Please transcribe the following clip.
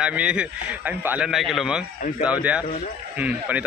आम्ही पालन नाही केलं, मग जाऊ द्या. पण इथं.